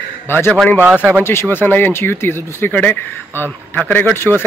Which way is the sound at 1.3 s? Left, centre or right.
Left.